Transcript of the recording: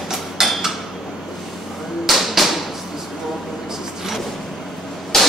Alter, dass das überhaupt noch existiert.